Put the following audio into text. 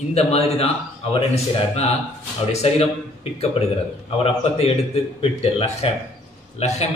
இந்த மாதிரி தான் அவர் என்ன செய்கிறாருன்னா அவருடைய சரீரம் பிற்கப்படுகிறது. அவர் அப்பத்தை எடுத்து பிட்டு, லஹம். லஹம்.